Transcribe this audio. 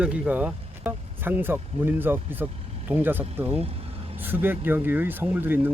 여기가 상석, 문인석, 비석, 동자석 등 수백여 개의 성물들이 있는.